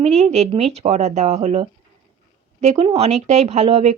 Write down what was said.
Red মির্চ powder দেওয়া হলো। দেখুন অনেকটাই ভালোভাবে।